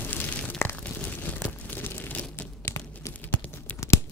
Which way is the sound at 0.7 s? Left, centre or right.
Left.